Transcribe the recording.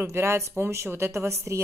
Убирают с помощью вот этого средства.